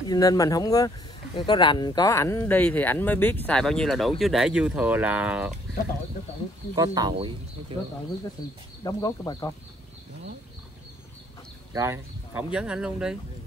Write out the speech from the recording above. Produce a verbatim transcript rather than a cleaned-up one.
Nên mình không có có rành, có ảnh đi thì ảnh mới biết xài bao nhiêu là đủ, chứ để dư thừa là có tội, có tội, có tội, có tội với cái sự đóng góp của bà con. Đó. Rồi phỏng vấn ảnh luôn đi.